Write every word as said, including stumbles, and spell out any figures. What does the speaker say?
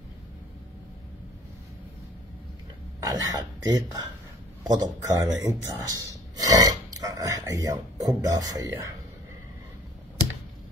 Alxaqiiqa qodobkaana intaas ayaan ku dhaafayaa.